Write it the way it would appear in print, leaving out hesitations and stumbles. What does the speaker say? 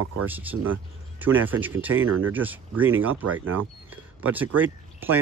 Of course, it's in the 2.5-inch container, and they're just greening up right now. But it's a great plant.